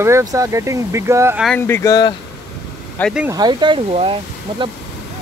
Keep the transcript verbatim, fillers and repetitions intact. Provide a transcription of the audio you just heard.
Waves are getting bigger and bigger. I think high tide हुआ है, मतलब।